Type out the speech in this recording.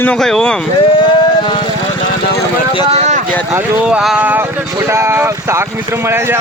નો કઈ ઓમ. આ જો આ મોટા શાક મિત્રો મળ્યા છે.